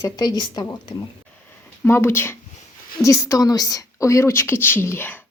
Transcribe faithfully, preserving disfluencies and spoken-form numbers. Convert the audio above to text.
Та й діставатиму. Мабуть, дістанусь огірочки чилі.